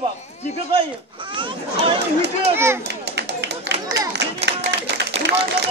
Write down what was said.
Bak, tipi kayıp. Aynı hücreye benziyor. Seni gören kumanda.